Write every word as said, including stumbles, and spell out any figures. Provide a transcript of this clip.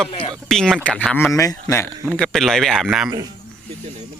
ปิงมันกัดหำมันไหมน่ะมันก็เป็นรอยไปอาบน้ำ คิดจังไหนมัน